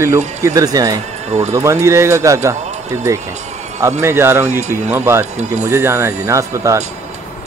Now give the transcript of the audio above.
लोग किधर से आए, रोड तो बंद ही रहेगा काका। ये देखें, अब मैं जा रहा हूँ जी कयूमाबाद, क्योंकि मुझे जाना है जिन्ना अस्पताल।